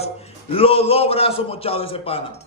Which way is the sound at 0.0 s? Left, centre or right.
Centre.